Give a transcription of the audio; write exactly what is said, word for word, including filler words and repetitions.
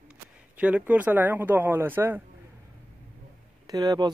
Kelib ko'rsalar ham, xudo xolasa, Terak.